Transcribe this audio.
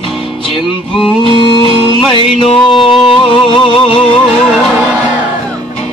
Jimpu mei no.